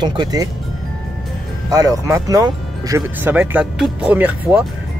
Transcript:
Ton côté. Alors maintenant, ça va être la toute première fois.